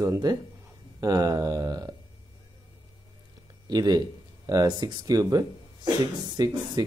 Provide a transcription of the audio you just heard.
வந்து இது 6 cube 6 6 6.